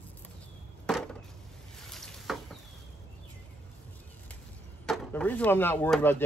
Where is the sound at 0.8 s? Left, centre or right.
Centre.